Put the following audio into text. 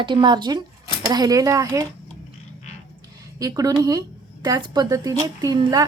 Margin राहिलेलं आहे. इकडूनही त्याच पद्धतीने 3ला.